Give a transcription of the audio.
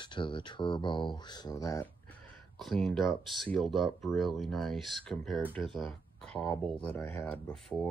To the turbo, so that cleaned up, sealed up really nice compared to the cobble that I had before.